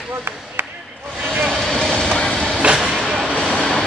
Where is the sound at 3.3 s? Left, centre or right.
Left.